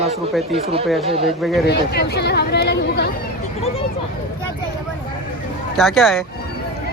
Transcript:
50 रुपये, 30 रुपये असे वेगवेगळे रेट आहेत. कौशल्य घाबरायला घेऊ का? क्या क्या है?